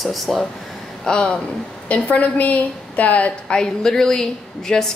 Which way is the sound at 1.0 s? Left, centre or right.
Centre.